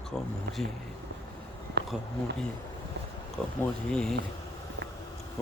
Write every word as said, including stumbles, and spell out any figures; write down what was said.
거물이, 거물이, 거물이.